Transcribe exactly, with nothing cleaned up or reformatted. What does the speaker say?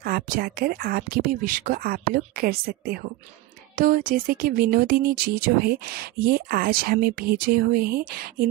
आप जाकर आपकी भी विश को आप लोग कर सकते हो। तो जैसे कि विनोदिनी जी जो है ये आज हमें भेजे हुए हैं। इन।